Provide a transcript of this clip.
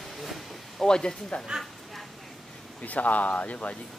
Oh, Wajah Cinta namanya. Bisa aja Pak Haji.